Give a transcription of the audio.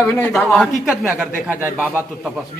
नहीं भगवान। हकीकत में अगर देखा जाए बाबा तो तपस्वी।